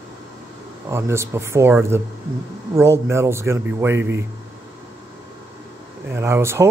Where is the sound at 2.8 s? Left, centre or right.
Centre.